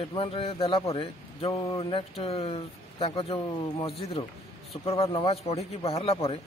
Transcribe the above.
Statement ଦେଲା ପରେ ଯେଉଁ ନେକ୍ସଟ ତାଙ୍କ ଯେଉଁ ମସଜିଦରୁ ଶୁକ୍ରବାର ନମାଜ ପଢ଼ିକି ବାହାରିଲା ପରେ।